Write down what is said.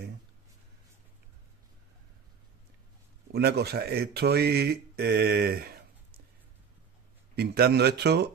Una cosa, estoy pintando esto.